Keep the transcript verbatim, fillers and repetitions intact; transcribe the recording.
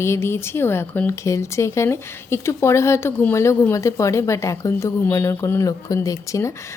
দিয়েছি, ও এখন খেলছে এখানে। একটু পরে হয়তো ঘুমালেও ঘুমাতে পারে, বাট এখন তো ঘুমানোর কোনো লক্ষণ দেখছি না।